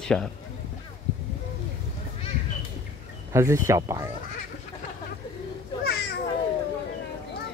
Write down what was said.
起来。它是小白哦。